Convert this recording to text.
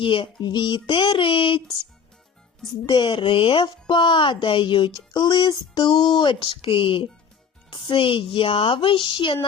Вітерець. З дерев падають листочки. Це явище.